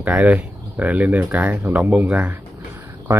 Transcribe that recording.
Cái đây, lên đây một cái, xong đóng bông ra. Con.